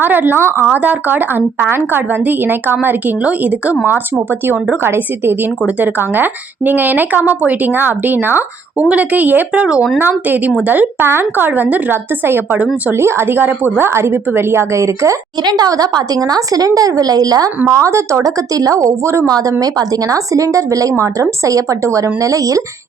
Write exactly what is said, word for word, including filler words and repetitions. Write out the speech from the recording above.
யாரெல்லாம் Aadhaar card and PAN card வந்து இணைக்காமல் இருக்கீங்களோ, இதுக்கு மார்ச் முப்பத்தி ஒன்று கடைசி தேதின்னு கொடுத்துருக்காங்க. நீங்கள் இணைக்காமல் போயிட்டீங்க அப்படின்னா உங்களுக்கு ஏப்ரல் ஒன்றாம் தேதி முதல் பேன் கார்டு வந்து ரத்து செய்யப்படும் சொல்லி அதிகாரப்பூர்வ அறிவிப்பு வெளியாக இருக்கு. இரண்டாவதாக பார்த்தீங்கன்னா, சிலிண்டர் விலையில் மாத தொடக்கத்தில் ஒவ்வொரு மாதமுமே பார்த்தீங்கன்னா சிலிண்டர் விலை மாற்றம் செய்யப்பட்டு வரும் நிலையில்.